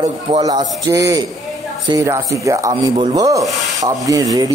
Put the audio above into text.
ফল আসছে, সেই রাশিকে আমি বলবো আপনি রেডি।